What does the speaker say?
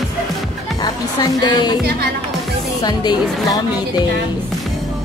Happy Sunday! Sunday is Lomi Day.